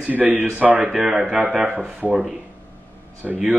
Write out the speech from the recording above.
See that you just saw right there, I got that for 40. So you